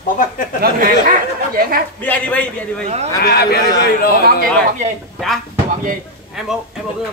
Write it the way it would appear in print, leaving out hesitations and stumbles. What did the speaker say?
Ngân hàng khác, dạng khác. BIDV, BIDV. À, BIDV rồi. Bộ phận gì? Bộ phận gì? Dạ. Bộ phận gì? Em bộ.